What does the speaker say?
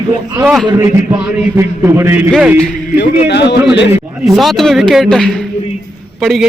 વાહ, સાતમી વિકેટ પડી ગઈ.